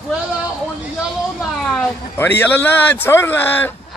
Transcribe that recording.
Spread out on the yellow line. On the yellow line, turtle line.